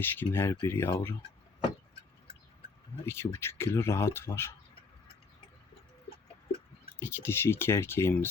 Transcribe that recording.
Yetişkin her bir yavru. 2,5 kilo rahat var. İki dişi iki erkeğimiz.